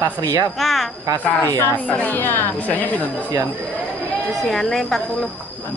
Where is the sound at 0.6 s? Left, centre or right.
Centre.